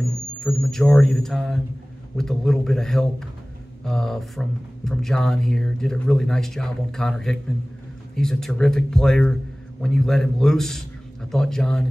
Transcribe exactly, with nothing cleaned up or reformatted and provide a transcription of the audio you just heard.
For the majority of the time, with a little bit of help uh, from, from John here, did a really nice job on Connor Hickman. He's a terrific player when you let him loose. I thought John